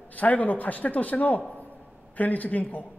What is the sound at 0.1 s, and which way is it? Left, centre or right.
A man's voice, left.